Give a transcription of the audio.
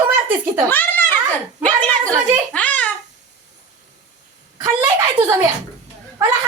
मारतीस की तर? मारणारच. मारणारच म्हणजे? हा. खाल्लंय काय तुझं म्या? मला.